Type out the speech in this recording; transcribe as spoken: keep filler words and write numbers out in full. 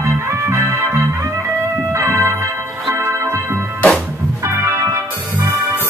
(no speech)